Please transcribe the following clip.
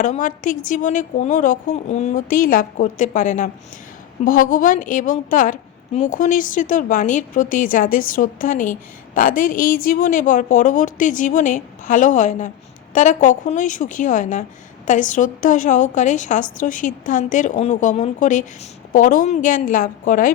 পারমার্থিক জীবনে কোনো রকম উন্নতিই লাভ করতে পারে না। ভগবান এবং তার মুখনিসৃত বাণীর প্রতি যাদের শ্রদ্ধা নেই, তাদের এই জীবনে বা পরবর্তী জীবনে ভালো হয় না, তারা কখনোই সুখী হয় না। তাই শ্রদ্ধা সহকারে শাস্ত্র সিদ্ধান্তের অনুগমন করে পরম জ্ঞান লাভ করাই।